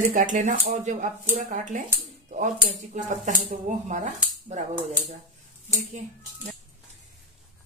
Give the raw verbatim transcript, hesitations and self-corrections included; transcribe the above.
काट लेना, और जब आप पूरा काट लें तो और कैंची कोई पत्ता है तो वो हमारा बराबर हो जाएगा। देखिए।